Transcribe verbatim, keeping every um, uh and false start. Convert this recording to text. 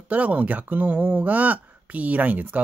ったら、この逆の方が P ラインで使う。